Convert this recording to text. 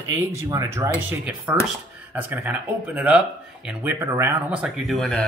Eggs, you want to dry shake it first. That's going to kind of open it up and whip it around, almost like you're doing